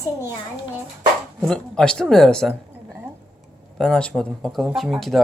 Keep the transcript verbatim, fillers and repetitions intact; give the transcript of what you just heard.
Seni anne. Bunu açtın mı Lara sen? Evet. Ben açmadım. Bakalım kiminki daha.